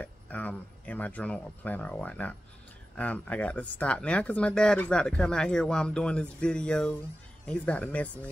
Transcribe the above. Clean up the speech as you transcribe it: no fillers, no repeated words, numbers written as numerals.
In my journal or planner or whatnot. I got to stop now because my dad is about to come out here while I'm doing this video. And he's about to mess me